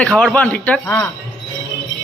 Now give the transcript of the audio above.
খাবার পান ঠিকঠাক? হ্যাঁ।